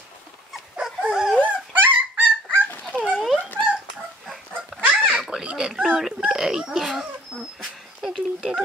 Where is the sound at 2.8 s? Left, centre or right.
Centre.